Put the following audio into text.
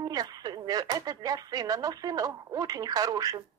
Нет, это для сына, но сын очень хороший.